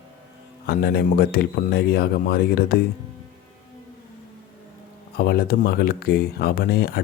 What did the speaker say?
அண்ணனை முகத்தில் புன்னகையாக மாறுகிறது. அவளது மகளுக்கு அவனே.